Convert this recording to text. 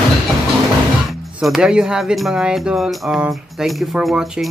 So there you have it, mga idol. Thank you for watching.